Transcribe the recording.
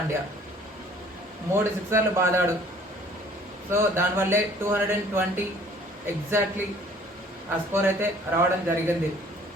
3 సిక్సర్లు బాదాడు. So దానివల్లే 220 exactly ఆ score అయితే రావడం జరిగింది.